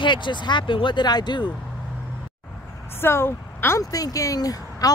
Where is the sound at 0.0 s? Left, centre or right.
Left.